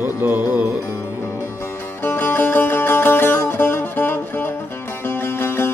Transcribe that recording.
Lo lo.